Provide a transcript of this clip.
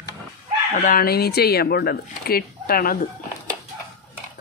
അതാണ് ഇനി ചെയ്യാൻ പോണ്ടത്, കെട്ടണത്.